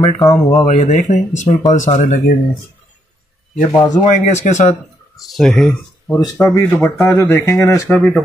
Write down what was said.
काम हुआ हुआ, ये देख रहे हैं, इसमें भी पल सारे लगे हुए हैं। ये बाजू आएंगे इसके साथ। सही। और इसका भी दुपट्टा जो देखेंगे ना, इसका भी।